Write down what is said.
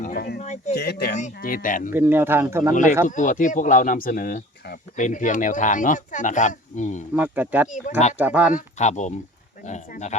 เจ๊แตน เจแตน เป็นแนวทางเท่านั้น ตัวเลข นะครับ ทุกตัวที่พวกเรานำเสนอ ครับ เป็นเพียงแนวทางเนาะนะครับ มักกะจัดขัดกะพาน ครับผมนะครับ